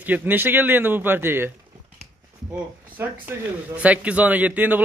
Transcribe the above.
Nechta keldi endi bu partiyaga? Xo'p, 8 ta keldi. 8 dona ketdi. Endi.